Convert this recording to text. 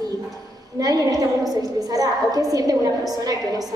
Nadie en este mundo se expresara o qué siente una persona que no sabe.